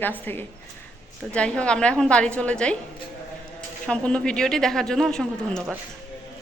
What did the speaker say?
গাছ থেকে। তো যাই হোক, আমরা এখন বাড়ি চলে যাই। সম্পূর্ণ ভিডিওটি দেখার জন্য অসংখ্য ধন্যবাদ।